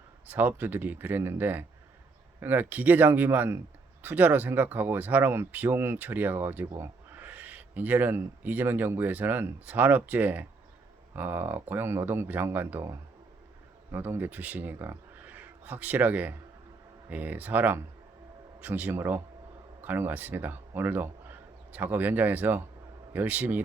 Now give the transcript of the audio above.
사업주들이 그랬는데, 그러니까 기계 장비만 투자로 생각하고 사람은 비용 처리해가지고 이제는 이재명 정부에서는 산업재 고용노동부 장관도 노동계 출신이니까 확실하게 사람 중심으로 가는 것 같습니다. 오늘도 작업 현장에서 열심히.